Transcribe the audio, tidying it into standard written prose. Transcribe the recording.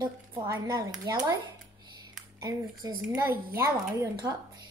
Look for another yellow, and if there's no yellow on top,